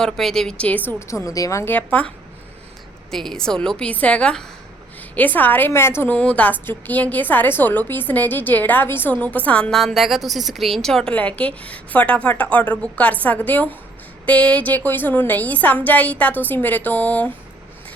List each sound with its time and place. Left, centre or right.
0.0 s a woman's voice: centre
0.9 s a woman's voice: left
1.6 s a woman's voice: left
3.1 s a woman's voice: centre; by 6.1 s left
6.1 s a woman's voice: centre
9.7 s speech: centre
11.1 s a woman's voice: centre